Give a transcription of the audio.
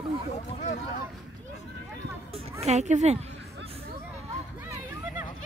Kijken verder.